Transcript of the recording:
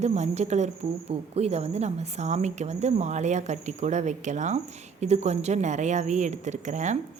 மஞ்சள் கலர் பூ பூக்கும். இதை வந்து நம்ம சாமிக்கு வந்து மாலையாக கட்டி கூட வைக்கலாம். இது கொஞ்சம் நிறையாவே எடுத்திருக்கிறேன்.